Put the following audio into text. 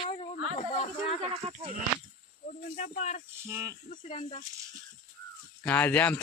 आज आमचं.